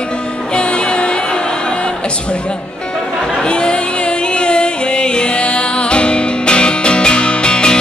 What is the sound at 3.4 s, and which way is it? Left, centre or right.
Music, left.